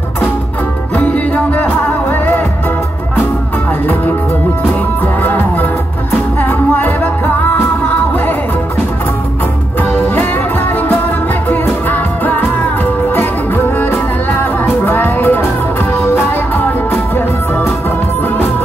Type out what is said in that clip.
Easy on the highway. I'm looking for adventure, and whatever come my way. Yeah, I'm gonna make it happen. Take the world in a love and ray. Fire all of the guns at once.